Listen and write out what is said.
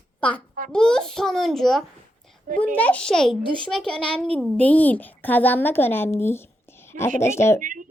Bak, bu sonuncu. Bunda şey, düşmek önemli değil. Kazanmak önemli. Arkadaşlar.